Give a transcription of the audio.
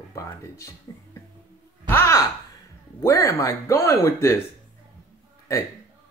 Bondage. Ah! Where am I going with this? Hey.